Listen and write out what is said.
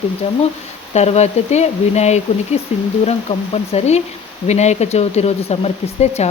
సమర్పించాము. తర్వాత అయితే వినాయకునికి సింధూరం కంపల్సరీ వినాయక చవితి రోజు సమర్పిస్తే.